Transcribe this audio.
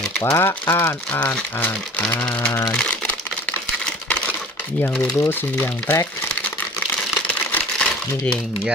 Lupa an. Ini yang lurus, ini yang trek miring ya.